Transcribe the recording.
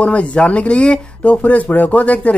में जानने के लिए तो फिर इस वीडियो को देखते रहिए।